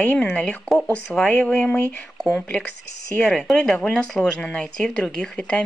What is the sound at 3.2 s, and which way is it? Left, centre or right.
A woman's voice, centre.